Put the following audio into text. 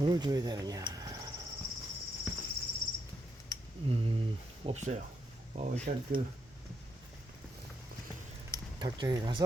물을 줘야 되느냐? 없어요. 일단 그 닭장에 가서.